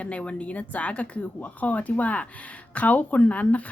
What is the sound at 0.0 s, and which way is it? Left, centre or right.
Speech, left.